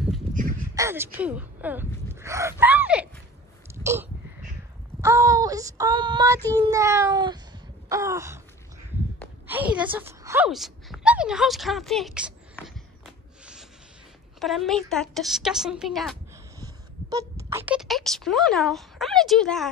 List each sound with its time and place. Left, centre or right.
0.3 s crow: right
0.7 s speech: centre
3.6 s a sound: centre
5.0 s child singing: centre
9.5 s speech: centre
9.8 s a sound: centre
14.4 s speech: centre
16.5 s speech: centre